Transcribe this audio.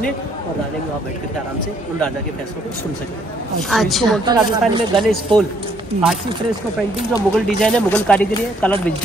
और राजा भी वहाँ बैठ कर आराम से उन राजा के फैसलों को सुन सके। इसको बोलते हैं राजस्थान में गणेश पोल। फारसी फ्रेस्को पेंटिंग जो मुगल डिजाइन है, मुगल कारीगरी है, कलर।